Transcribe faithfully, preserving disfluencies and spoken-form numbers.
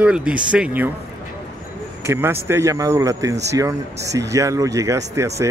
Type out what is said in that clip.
El diseño que más te ha llamado la atención, si ya lo llegaste a hacer?